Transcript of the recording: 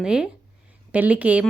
పెళ్ళికి.